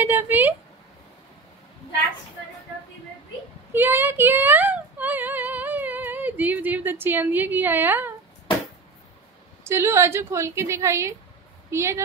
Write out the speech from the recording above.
Tuffy? की आया, की आया? आय, आय, आय, आय, जीभ जीभ अच्छी आंदी है, की आया? चलो आजो खोल के दिखाइए। की है?